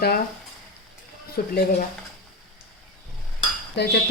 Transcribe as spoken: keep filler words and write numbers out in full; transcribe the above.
आता सुटले बघा. त्याच्यात.